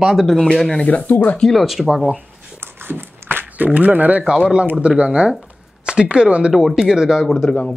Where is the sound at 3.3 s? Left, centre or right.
Right.